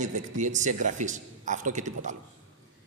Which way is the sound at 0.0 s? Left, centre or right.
Right.